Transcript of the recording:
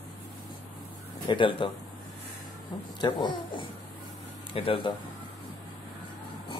ఎటు వెళ్తావు చెప్పు, ఎటు వెళ్తావు?